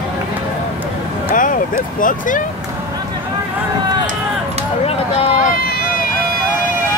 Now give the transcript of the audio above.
Oh, there's plugs here?